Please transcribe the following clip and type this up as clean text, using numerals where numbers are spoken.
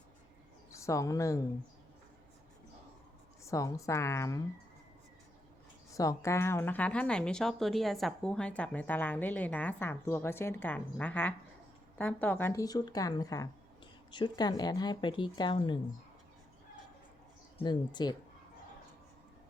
21 23 29 นะคะ ท่านไหนไม่ชอบตัวที่จะจับคู่ให้จับในตารางได้เลยนะ 3 ตัวก็เช่นกันนะคะ ตามต่อกันที่ชุดกันค่ะ ชุดกันแอดให้ไปที่ 91 17